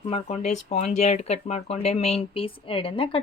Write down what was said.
ಮಾಡಿಕೊಂಡೆ, ಸ್ಪಾಂಜ್ ಎರಡು ಕಟ್ ಮಾಡಿಕೊಂಡೆ, ಮೇಯ್ನ್ ಪೀಸ್ ಎರಡನ್ನು ಕಟ್.